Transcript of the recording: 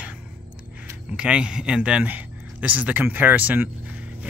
Okay, and then this is the comparison.